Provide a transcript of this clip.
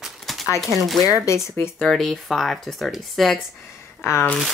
I can wear basically 35 to 36.